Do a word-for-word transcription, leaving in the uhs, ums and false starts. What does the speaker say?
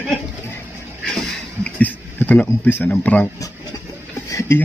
Ito na umpisa ng prank.